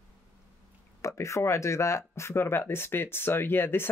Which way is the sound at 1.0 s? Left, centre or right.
Left.